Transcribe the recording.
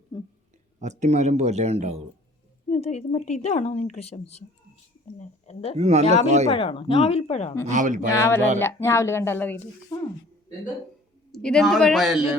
അത്തിമരം പോലെ ഉണ്ടാവും. ഇത് മറ്റേ ഇതാണോ നിനക്ക് സംശയം? പിന്നെ എന്ത്? ഇത് നല്ല ഞാവിൽപ്പഴാണോ? ഞാവിൽപ്പഴാണോ? ഞാവൽ പഴം. ഞാവലല്ല, ഞാവല് കണ്ടല്ലോ ഇതില്. ഇതെന്ത് പഴം? പഴല്ലേ?